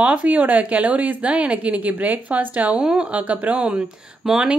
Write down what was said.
காஃபியோட calories தான் எனக்கு இன்னைக்கு பிரேக்ஃபாஸ்ட்டாகவும் அதுக்கப்புறம் மார்னிங்.